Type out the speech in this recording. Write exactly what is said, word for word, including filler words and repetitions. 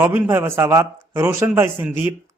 રોબિનભાઈ Vasava, રોશનભાઈ Sindhi.